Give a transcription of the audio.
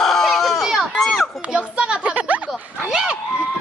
근데요. 역사가 담긴 거. 아니!